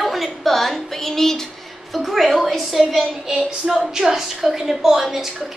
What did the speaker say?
Don't want it burnt, but you need the grill is so then it's not just cooking the bottom, it's cooking.